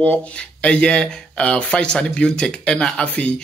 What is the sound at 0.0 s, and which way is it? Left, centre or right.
Speech, left.